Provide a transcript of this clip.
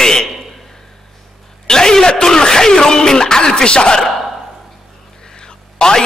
லைலத்துல் கைரும் மின் அல்ஃபி ஷஹர்.